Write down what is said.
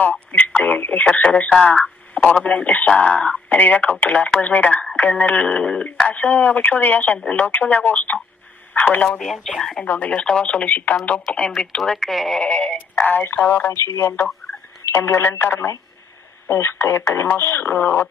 Ejercer esa orden, esa medida cautelar. Pues mira, hace 8 días, el 8 de agosto, fue la audiencia en donde yo estaba solicitando, en virtud de que ha estado reincidiendo en violentarme, pedimos.